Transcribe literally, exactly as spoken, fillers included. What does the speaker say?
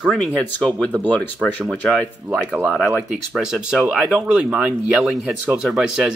Screaming head sculpt with the blood expression, which I like a lot. I like the expressive, so I don't really mind yelling head sculpts. Everybody says.